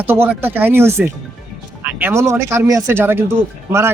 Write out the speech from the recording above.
এত বড় একটা কাহিনী হয়েছে, এমনও অনেক আর্মি আছে যারা কিন্তু মারা।